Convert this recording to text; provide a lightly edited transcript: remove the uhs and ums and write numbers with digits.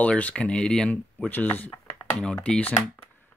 Canadian, which is, you know, decent.